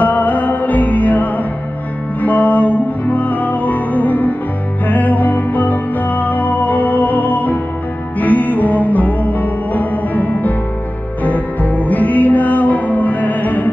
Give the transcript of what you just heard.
Alia mau mau he hoʻomanaʻo ʻiʻo nō e poina ʻole.